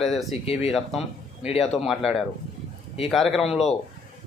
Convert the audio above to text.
కార్యదర్శి కేవీ రత్నం మీడియాతో మాట్లాడారు. ఈ కార్యక్రమంలో.